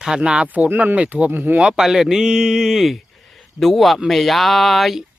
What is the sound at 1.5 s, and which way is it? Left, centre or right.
Speech, centre.